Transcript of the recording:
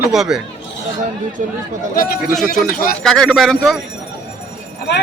হবে? 240। কাকা, একটু বাইরেন তো।